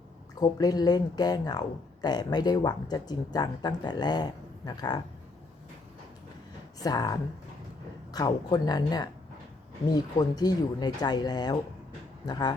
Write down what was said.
คบเล่นๆแก้เหงา แต่ไม่ได้หวังจะจริงจังตั้งแต่แรกนะคะ 3. เขาคนนั้นเนี่ย มีคนที่อยู่ในใจแล้ว นะคะ